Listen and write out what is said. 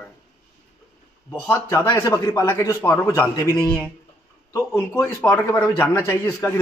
बहुत ज़्यादा ऐसे बकरी पालक है जो इस पाउडर को जानते भी नहीं हैं, तो उनको इस पाउडर के बारे में जानना चाहिए, इसका।